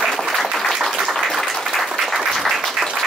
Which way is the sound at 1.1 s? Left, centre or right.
Centre.